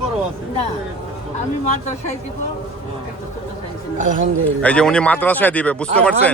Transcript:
না, আমি মাদ্রাসায় দিব, একটা ছোট সাইজ। আলহামদুলিল্লাহ। এই যে উনি মাদ্রাসায় দিবে, বুঝতে পারছেন?